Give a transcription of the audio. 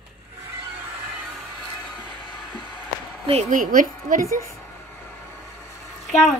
Wait, wait, what is this? Scavenger.